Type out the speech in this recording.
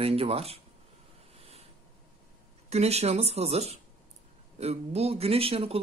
Rengi var. Güneş yağımız hazır. Bu güneş yağını